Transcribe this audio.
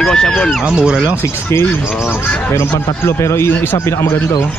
Negotiable. Ah, mura lang, 6K. Oo. Meron pang tatlo pero yung isa pinakamaganda oh.